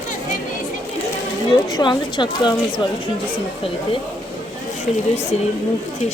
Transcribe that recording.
Yok, şu anda çatlağımız var. 3. sınıf kalite. Şöyle göstereyim. Muhteşem.